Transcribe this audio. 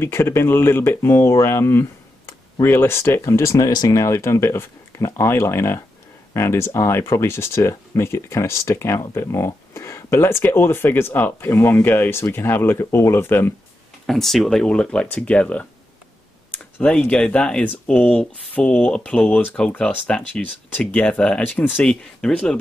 Could have been a little bit more realistic. I'm just noticing now they've done a bit of kind of eyeliner around his eye, probably just to make it kind of stick out a bit more. But let's get all the figures up in one go so we can have a look at all of them and see what they all look like together. So there you go, that is all four Applause Coldcast statues together. As you can see, there is a little